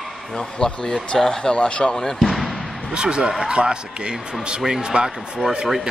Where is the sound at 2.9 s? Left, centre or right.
Right.